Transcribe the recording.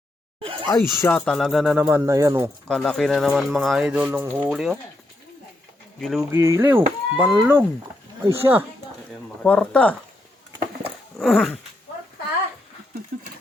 Ay siya talaga na naman. Ayan oh. Kalaki na naman mga idol ng huli oh. Giliw-giliw. Banlog. Ay siya. Kwarta.